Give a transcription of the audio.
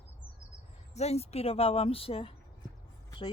Zainspirowałam się, że